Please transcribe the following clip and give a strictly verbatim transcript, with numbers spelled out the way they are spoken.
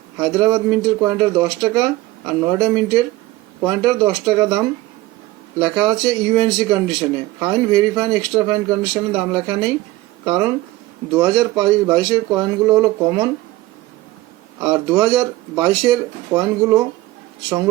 হায়দ্রাবাদ মিন্টের কয়েনটার দশ টাকা আর নয়ডা মিন্টের কয়েনটার দশ টাকা দাম লেখা আছে ইউএনসি কন্ডিশনে। Fine, very fine, extra fine কন্ডিশনে দাম লেখা নেই, কারণ দু হাজার বাইশের কয়েনগুলো হলো কমন আর দু হাজার বাইশের কয়েনগুলো সংগ্রহ।